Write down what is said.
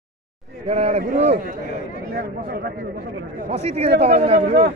ଇଆଡ଼େ, ଇଆଡ଼େ, ଗୁରୁ। ହସି ଟିକେ ତ ଗୁରୁ।